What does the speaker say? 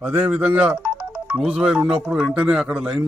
అదేవిధంగా loose wire ఉన్నప్పుడు వెంటనే అక్కడ లైన్.